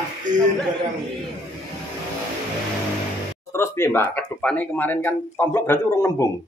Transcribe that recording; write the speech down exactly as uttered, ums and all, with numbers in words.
Terus piye, Mbak? Kedepane kemarin kan tomblok berarti urung nembung.